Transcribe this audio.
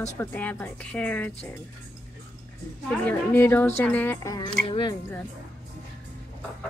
But they have like carrots and maybe like noodles in it, and they're really good.